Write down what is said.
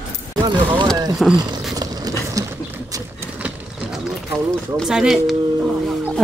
Sai đi.